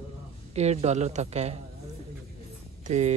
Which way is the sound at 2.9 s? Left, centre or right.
Centre.